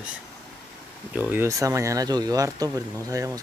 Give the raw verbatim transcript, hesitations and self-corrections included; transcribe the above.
Llovió esta mañana, llovió harto, pero no sabíamos.